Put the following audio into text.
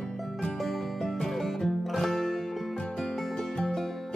(no speech)